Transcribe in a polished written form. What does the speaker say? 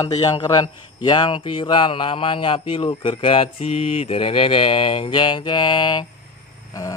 Yang keren, yang viral, namanya pilu gergaji. Dereng dereng jeng jeng.